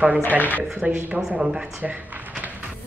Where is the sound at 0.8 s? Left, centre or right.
Right.